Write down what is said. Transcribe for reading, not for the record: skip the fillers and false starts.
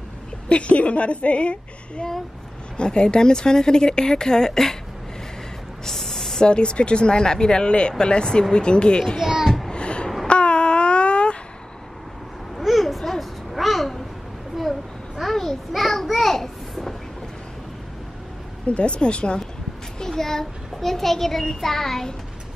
You don't know how to say it? No. Okay, Diamond's finally gonna get a haircut. So these pictures might not be that lit, but let's see what we can get. Yeah. Ah. It smells strong. Mommy, smell this. That smells strong. Here you go. You can take it inside.